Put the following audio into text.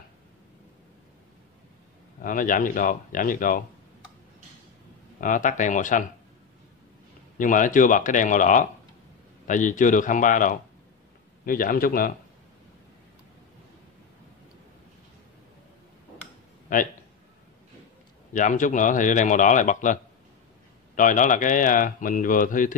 Đó, nó giảm nhiệt độ, giảm nhiệt độ. Đó, tắt đèn màu xanh. Nhưng mà nó chưa bật cái đèn màu đỏ, tại vì chưa được 23 độ. Nếu giảm chút nữa. Đây. Giảm chút nữa thì đèn màu đỏ lại bật lên. Rồi đó là cái mình vừa thi.